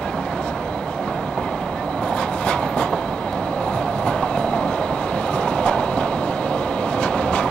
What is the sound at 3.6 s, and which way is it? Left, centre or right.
Train, left.